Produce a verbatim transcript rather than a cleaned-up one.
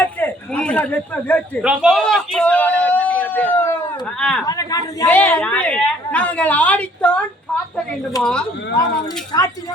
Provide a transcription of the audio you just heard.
வேட்டு. வெப்ப வேட்டு. ரொம்ப கீசலோட வச்சிருக்கீங்க அப்படியே. ஆ, ஆ. அதை காட்டுறது யாரு? யாரு? நாங்கள் ஆடித்தான் காட்ட வேண்டுமா? ஆமா, நீ காட்டுங்க.